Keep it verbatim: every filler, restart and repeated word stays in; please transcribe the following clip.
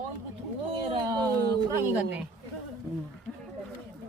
통통해라. 호랑이 같네.